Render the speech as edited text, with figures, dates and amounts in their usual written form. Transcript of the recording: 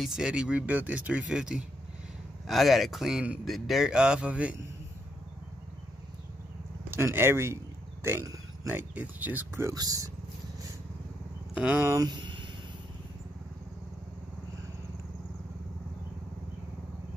He said he rebuilt this 350. I gotta clean the dirt off of it and everything. Like, it's just gross.